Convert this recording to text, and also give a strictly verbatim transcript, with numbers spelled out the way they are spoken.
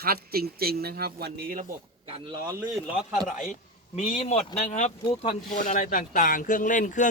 คัดจริง ๆ นะครับ วันนี้ระบบกันล้อลื่นล้อถลายมีหมดนะครับ cruise control อะไรต่างๆ เครื่องเล่นเครื่อง